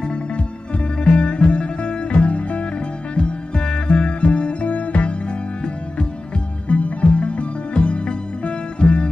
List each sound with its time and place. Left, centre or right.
1.0 s music: left
2.2 s music: left
3.2 s music: left
6.7 s music: left